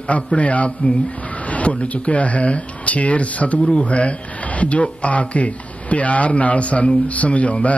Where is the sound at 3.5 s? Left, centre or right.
Left.